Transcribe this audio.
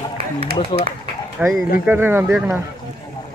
बस होगा। आई निकल रहे ना, देखना।